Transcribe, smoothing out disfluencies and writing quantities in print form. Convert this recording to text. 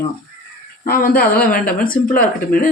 நான் வந்து அதெல்லாம் வேண்டாமே, சிம்பிளாக இருக்கட்டுமேனு.